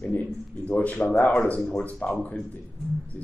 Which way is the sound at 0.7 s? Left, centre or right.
Left.